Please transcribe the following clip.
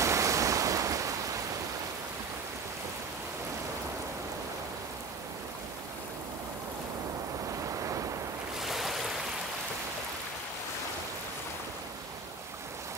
(no speech)